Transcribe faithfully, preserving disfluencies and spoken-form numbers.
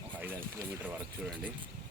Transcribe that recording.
ఒక ఐదు ఆరు కిలోమీటర్ వరకు చూడండి.